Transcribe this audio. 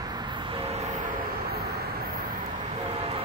(no speech)